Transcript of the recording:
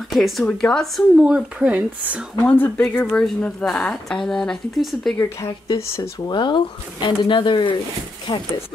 We got some more prints. One's a bigger version of that, and then I think there's a bigger cactus as well, and another cactus.